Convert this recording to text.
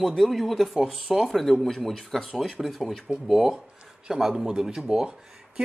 O modelo de Rutherford sofre ali algumas modificações, principalmente por Bohr, chamado modelo de Bohr, que